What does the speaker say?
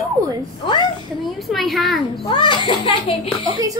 Use. What? Can I use my hands? Why? Okay, so.